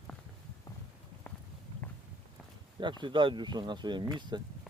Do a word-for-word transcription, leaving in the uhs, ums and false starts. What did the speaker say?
Як завжди, йду на своє місце.